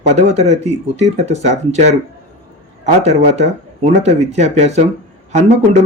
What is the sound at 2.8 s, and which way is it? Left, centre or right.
Speech, right.